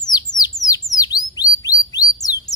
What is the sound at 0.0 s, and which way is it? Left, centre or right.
Bird, centre.